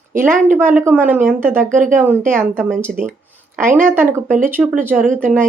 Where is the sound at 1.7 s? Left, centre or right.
Right.